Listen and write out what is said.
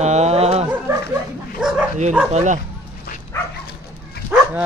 Ah, yun pala.